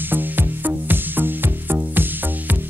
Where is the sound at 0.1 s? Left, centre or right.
Right.